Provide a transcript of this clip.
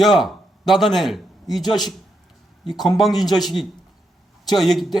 야, 나다넬, 이 자식, 이 건방진 자식이 제가 얘기.